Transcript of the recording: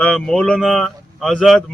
Maulana Azad.